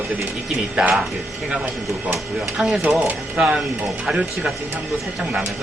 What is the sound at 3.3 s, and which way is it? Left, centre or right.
Speech, centre.